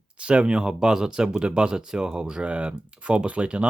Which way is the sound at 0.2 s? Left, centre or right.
Right.